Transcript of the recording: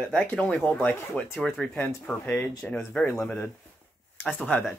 That could only hold like, what, 2 or 3 pens per page, and it was very limited. I still have that.